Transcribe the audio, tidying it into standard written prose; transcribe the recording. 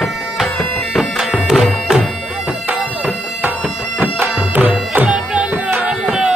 (no speech)